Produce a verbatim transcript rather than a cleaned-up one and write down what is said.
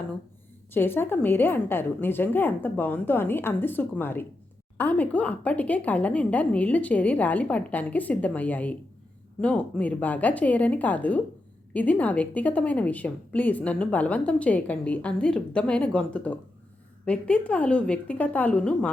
చేశాక మీరే అంటారు నిజంగా ఎంత బాగుందో అని అంది సుకుమారి. ఆమెకు అప్పటికే కళ్ళ నిండా నీళ్లు చేరి రాలి పడటానికి సిద్ధమయ్యాయి. నో, మీరు బాగా చేయరని కాదు, ఇది నా వ్యక్తిగతమైన విషయం, ప్లీజ్ నన్ను బలవంతం చేయకండి అంది రుగ్ధమైన గొంతుతో. వ్యక్తిత్వాలు వ్యక్తిగతాలును.